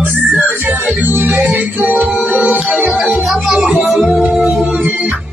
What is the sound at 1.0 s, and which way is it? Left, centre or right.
Music, right.